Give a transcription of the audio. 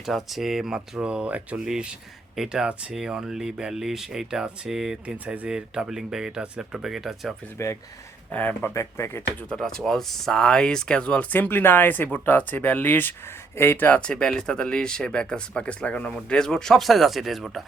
এটা আছে মাত্র 41, এটা আছে অনলি 42, এইটা আছে তিন সাইজের ট্রাভেলিং ব্যাগ, এটা আছে ল্যাপটপ ব্যাগ, এটা আছে অফিস ব্যাগ বা ব্যাকপ্যাক, এটা জুতাটা আছে all size casual simply nice. এই বোর্ডটা আছে 42, এইটা আছে 42 43, এই ব্যাকেস লাগানো ড্রেস বোর্ড সব সাইজ আছে ড্রেস বোর্ডটা।